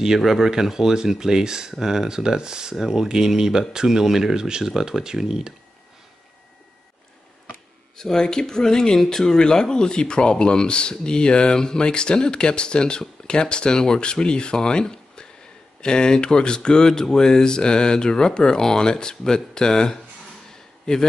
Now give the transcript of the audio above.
The rubber can hold it in place, so that's will gain me about 2 millimeters, which is about what you need. So I keep running into reliability problems. My extended capstan works really fine, and it works good with the rubber on it, but